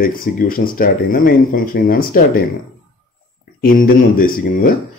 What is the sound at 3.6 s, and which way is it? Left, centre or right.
Speech, left.